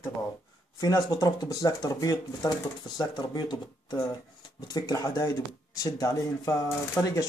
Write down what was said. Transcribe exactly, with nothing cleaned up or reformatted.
تبعه. في ناس بتربطه بسلاك تربيط، بتربط في سلاك تربيط وبت بتفك الحدايد وبتشد عليهن، فطريقة.